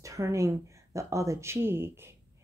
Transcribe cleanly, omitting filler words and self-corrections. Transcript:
Turning the other cheek.